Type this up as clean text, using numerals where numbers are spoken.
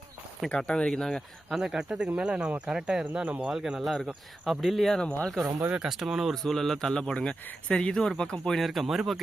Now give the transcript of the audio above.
கட்டம் வரைக்கும் தாங்க. அந்த கட்டத்துக்கு மேலே நம்ம கரெக்டாக இருந்தால் நம்ம வாழ்க்கை நல்லாயிருக்கும். அப்படி இல்லையா நம்ம வாழ்க்கை ரொம்பவே கஷ்டமான ஒரு சூழலில் தள்ளப்படுங்க. சரி, இது ஒரு பக்கம் போயின்னு இருக்க, மறுபக்கம்.